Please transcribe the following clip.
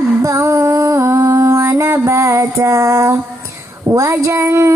ونباتا.